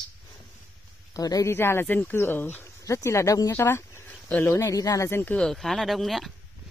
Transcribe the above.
Ở đây đi ra là dân cư ở rất chi là đông nhé các bác. Ở lối này đi ra là dân cư ở khá là đông đấy ạ.